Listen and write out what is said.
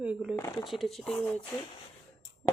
এগুলো একটু চিটে চিটেই হয়েছে।